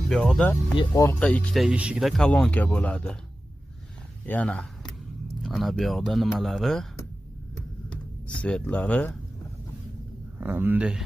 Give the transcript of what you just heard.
Bu yoqda orqa ikkita eshikda kolonka bo'ladi. Yana mana bu yoqda nimalari, svetlari bunday.